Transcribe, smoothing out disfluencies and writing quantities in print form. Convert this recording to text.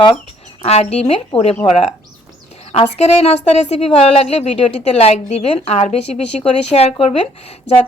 Soft আর ডিমের পুরে ভরা। আজকের এই নাস্তা রেসিপি ভালো লাগলে ভিডিওটিতে লাইক দিবেন আর বেশি বেশি করে শেয়ার করবেন, যাতে।